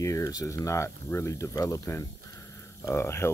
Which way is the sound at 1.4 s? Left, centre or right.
Left.